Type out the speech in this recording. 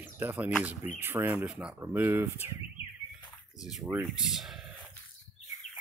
Definitely needs to be trimmed, if not removed. These roots.